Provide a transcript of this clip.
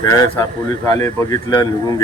त्यावेळेस पोलीस आले, बघितलं, निघून.